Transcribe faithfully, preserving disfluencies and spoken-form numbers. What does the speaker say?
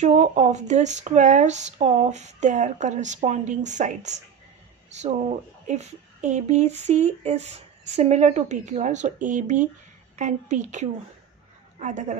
Of the squares of their corresponding sides. So if A B C is similar to P Q R, so A B and P Q are the